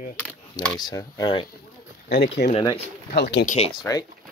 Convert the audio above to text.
Nice, huh? All right. And it came in a nice Pelican case, right?